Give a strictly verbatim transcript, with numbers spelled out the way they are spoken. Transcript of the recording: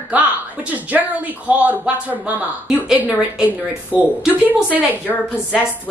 God, which is generally called Water Mama. You ignorant, ignorant fool. Do people say that you're possessed?